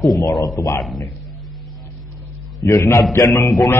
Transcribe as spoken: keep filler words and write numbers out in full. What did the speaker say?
Maratuwane. Ya senadyan mengkono.